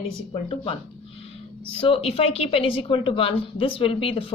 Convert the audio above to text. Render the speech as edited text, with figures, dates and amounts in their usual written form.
N is equal to 1. So if I keep n is equal to 1, this will be the